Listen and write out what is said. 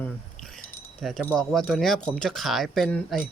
แต่จะบอกว่าตัวเนี้ยผมจะขายเป็นไอ